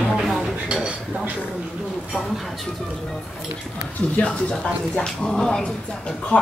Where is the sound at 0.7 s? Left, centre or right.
Right.